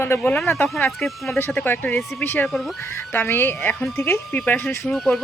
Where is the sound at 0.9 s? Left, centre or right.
Centre.